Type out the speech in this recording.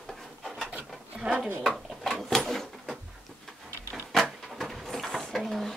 How do we open this? So.